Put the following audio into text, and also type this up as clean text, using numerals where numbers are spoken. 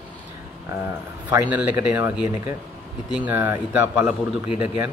Final එකට එනවා කියන එක. ඉතින් ඉතා පළපුරුදු ක්‍රීඩකයන්.